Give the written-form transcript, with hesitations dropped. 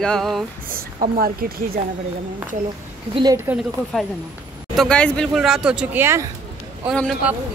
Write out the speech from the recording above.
अब मार्केट ही जाना पड़ेगा मैम, चलो, क्योंकि लेट करने का कोई फ़ायदा ना। तो गाइस बिल्कुल रात हो चुकी है और हमने